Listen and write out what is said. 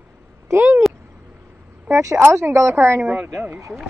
Dang it. Actually, I was going to go to the car anyway. Brought it down, are you sure?